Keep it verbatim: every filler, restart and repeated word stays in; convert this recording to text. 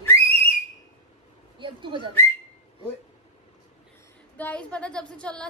ये अब तू बजा दे। गाइस पता जब से चलना।